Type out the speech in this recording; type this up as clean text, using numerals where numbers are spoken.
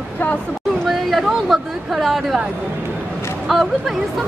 Kasım durmaya yer olmadığı kararı verdi. Avrupa İnsan